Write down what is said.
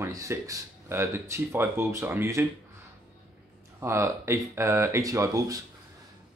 26. The T5 bulbs that I'm using are ATI bulbs.